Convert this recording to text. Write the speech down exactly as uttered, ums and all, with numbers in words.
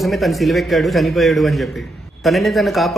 తను సిలువెక్కాడు, చనిపోయాడు అని చెప్పి. తనని తను కాపా.